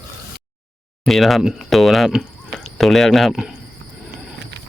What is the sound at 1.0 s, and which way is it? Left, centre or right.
Speech, centre.